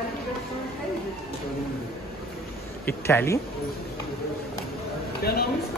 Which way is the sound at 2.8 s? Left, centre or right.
Centre.